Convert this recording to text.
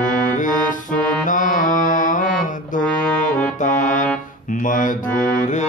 सुना दो तान, मधुर।